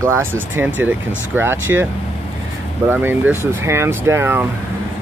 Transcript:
Glass is tinted, it can scratch it. But I mean, this is hands down.